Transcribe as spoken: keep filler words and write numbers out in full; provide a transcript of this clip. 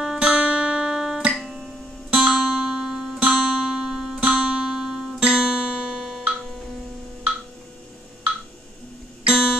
(no speech)